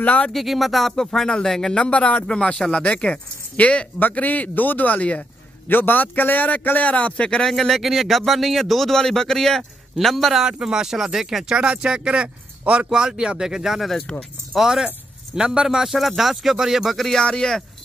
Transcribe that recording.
लाट की कीमत आपको फाइनल देंगे। नंबर 8 पे माशाल्लाह देखें, ये बकरी दूध वाली है। जो बात क्लियर है क्लियर आपसे करेंगे, लेकिन ये गब्बन नहीं है, दूध वाली बकरी है। नंबर 8 पे माशाल्लाह देखें, चढ़ा चेक करें और क्वालिटी आप देखें, जाने दें इसको। और नंबर माशाल्लाह 10 के ऊपर ये बकरी आ रही है।